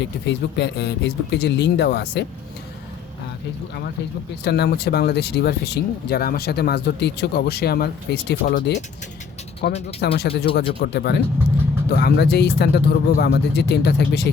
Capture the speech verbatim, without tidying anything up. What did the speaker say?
একটি Facebook Facebook পেজের link দেওয়া আছে। ফেসবুক আমার ফেসবুক পেজটার নাম হচ্ছে বাংলাদেশ রিভার ফিশিং। যারা আমার সাথে মাছ ধরতে ইচ্ছুক, অবশ্যই আমার পেজটি ফলো দিয়ে কমেন্ট বক্সে আমার সাথে যোগাযোগ করতে পারেন। তো আমরা যেই স্থানটা ধরবো বা আমাদের যে টেন্টটা থাকবে সেই।